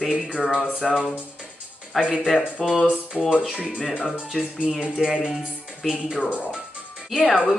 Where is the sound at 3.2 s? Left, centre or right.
Right.